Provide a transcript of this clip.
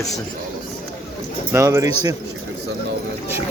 Ne haber, iyisin? Şükür, sen ne yapıyorsun?